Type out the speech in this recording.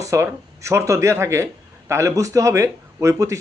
বছর শর্ত দেওয়া থাকে, তাহলে বুঝতে হবে ওই প্রতিষ্ঠান।